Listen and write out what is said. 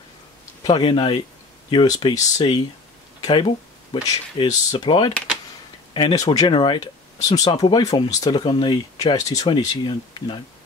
Plug in a USB-C cable, which is supplied, and this will generate some sample waveforms to look on the JS220 so you can,